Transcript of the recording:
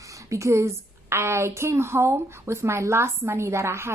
Because I came home with my last money that I had.